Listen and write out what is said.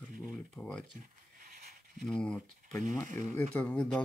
Торговли по вате. Ну вот, понимаете, это вы должны.